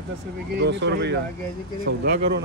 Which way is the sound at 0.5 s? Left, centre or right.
Right.